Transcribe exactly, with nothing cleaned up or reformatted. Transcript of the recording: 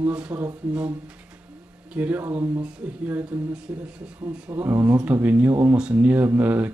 Tarafından geri alınması, ihya edilmesi de söz konusu olamaz. Olur tabii, niye olmasın? Niye?